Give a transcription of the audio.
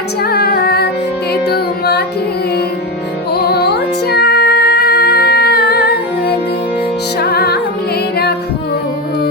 বাঁচাতে তোমাকে, ও চাঁদ সামলে রাখো।